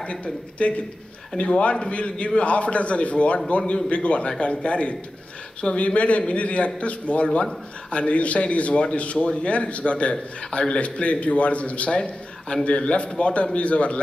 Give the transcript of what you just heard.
It and take it. And you want, we'll give you half a dozen if you want. Don't give me big one, I can't carry it. So we made a mini reactor, small one, and inside is what is shown here. It's got a, I will explain to you what is inside. And the left bottom is our